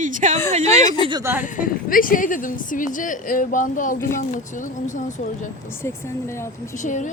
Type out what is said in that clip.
Halime yok videoda artık. Ve şey dedim, sivilce bandı aldığını anlatıyordun. Onu sana soracaktım. 80 liraya aldım. İşe yarıyor.